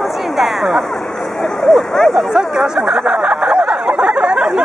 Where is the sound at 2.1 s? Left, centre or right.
Centre.